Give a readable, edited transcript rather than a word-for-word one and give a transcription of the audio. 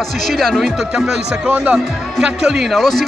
Sicilia, hanno vinto il campionato di seconda. Cacchiolina lo si